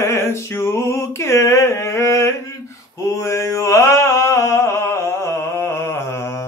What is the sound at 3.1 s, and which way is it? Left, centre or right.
Mantra, left.